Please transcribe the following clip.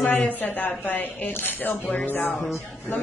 Might have said that, but it still blurs out. Let